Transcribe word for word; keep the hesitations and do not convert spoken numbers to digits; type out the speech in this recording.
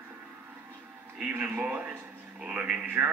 Evening, boys. Looking sharp.